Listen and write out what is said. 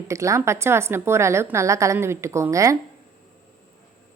விட்டுக்கலாம். பச்சை வாசனை போகிற அளவுக்கு நல்லா கலந்து விட்டுக்கோங்க.